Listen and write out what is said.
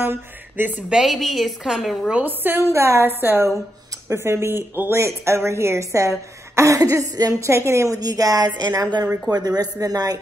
This baby is coming real soon, guys. So we're gonna be lit over here. So I just am checking in with you guys, and I'm gonna record the rest of the night.